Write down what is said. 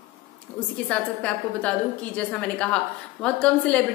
उसी के साथ साथ मैं आपको बता दूं कि जैसा मैंने कहा, बहुत कम सेलिब्रिटी।